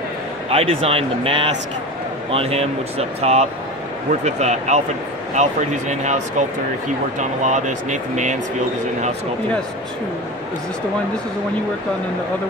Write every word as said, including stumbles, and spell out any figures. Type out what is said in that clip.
I designed the mask on him, which is up top. Worked with uh, Alfred, Alfred, who's an in-house sculptor. He worked on a lot of this. Nathan Mansfield is an in-house sculptor. So he has two. Is this the one? This is the one you worked on, and the other